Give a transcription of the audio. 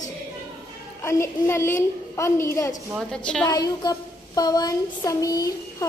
नलिन और नीरज। बहुत अच्छा। वायु का पवन, समीर।